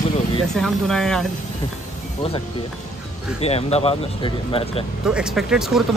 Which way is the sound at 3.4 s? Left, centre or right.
Left.